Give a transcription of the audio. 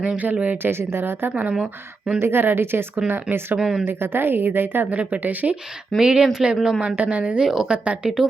నిమిషాలు వెయిట్ చేసిన తర్వాత మనము ముందుగా రెడీ చేసుకున్న మిశ్రమం ఉంది కదా, ఇదైతే అందులో పెట్టేసి మీడియం ఫ్లేమ్లో మంటను అనేది ఒక 30 టు